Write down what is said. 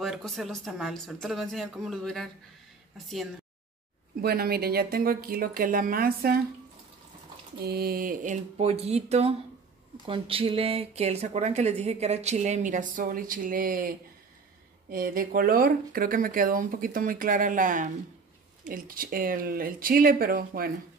Poder cocer los tamales. Ahorita les voy a enseñar cómo los voy a ir haciendo. Bueno, miren, ya tengo aquí lo que es la masa, el pollito con chile, que ¿se acuerdan que les dije que era chile mirasol y chile de color? Creo que me quedó un poquito muy clara el chile, pero bueno.